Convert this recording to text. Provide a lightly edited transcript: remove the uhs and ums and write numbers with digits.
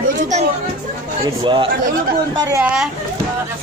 2 juta nih. Ini dua. Dulu bentar ya.